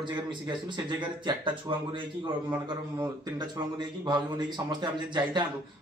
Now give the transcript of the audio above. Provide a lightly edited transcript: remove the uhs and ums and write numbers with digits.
ଜାଗାରେ ମିଶିକି ଆସିଲୁ। ସେ ଜାଗାରେ ଚାରିଟା ଛୁଆଙ୍କୁ ନେଇକି, ମନେକର ତିନିଟା ଛୁଆଙ୍କୁ ନେଇକି, ଭାଉଜଙ୍କୁ ନେଇକି ସମସ୍ତେ ଆମେ ଯଦି ଯାଇଥାନ୍ତୁ।